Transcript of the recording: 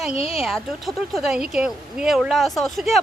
아주 토돌토돌 이렇게 위에 올라와서 수제.